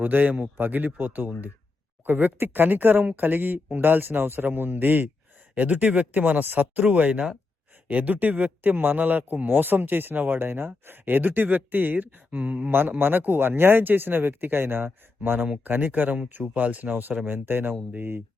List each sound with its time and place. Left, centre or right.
0.0 s a man's voice: right
13.0 s a man's voice: right